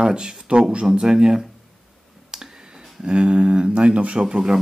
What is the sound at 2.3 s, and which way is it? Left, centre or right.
Clicking, centre.